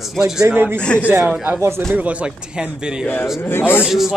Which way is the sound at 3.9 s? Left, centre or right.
Centre.